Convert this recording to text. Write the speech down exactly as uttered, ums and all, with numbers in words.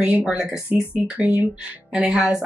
Cream or like a C C cream, and it has